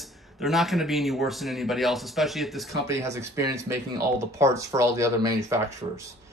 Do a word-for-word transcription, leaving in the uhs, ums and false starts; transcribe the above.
They're not gonna be any worse than anybody else, especially if this company has experience making all the parts for all the other manufacturers.